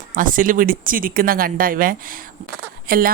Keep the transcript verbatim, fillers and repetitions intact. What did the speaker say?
Muscle പിടിച്ചിരിക്കുന്ന കണ്ട ഇവൻ. എല്ലാ.